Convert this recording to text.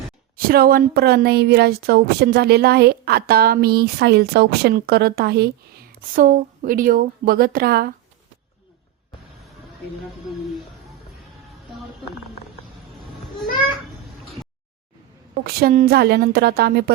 श्रवण, प्रणय, विराजचं औक्षण झालेलं आहे. आता मी साहिलचं औक्षण करत आहे. सो व्हिडिओ बघत राहा. औक्षण झाल्यानंतर आता आम्ही.